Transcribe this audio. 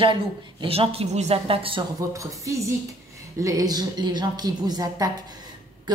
Jaloux, les gens qui vous attaquent sur votre physique, les gens qui vous attaquent.